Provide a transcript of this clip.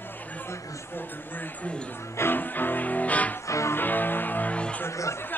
We think is fucking way cool, man. Check it out.